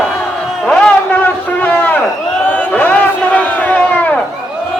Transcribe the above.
ఓం నమః శివాయ, ఓం నమః శివాయ.